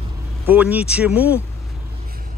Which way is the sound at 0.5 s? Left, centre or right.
Centre.